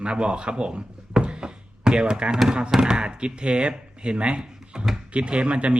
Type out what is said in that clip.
มาบอกครับผม เกี่ยวกับการทำความสะอาด grip tape เห็นไหม grip tape มันจะมี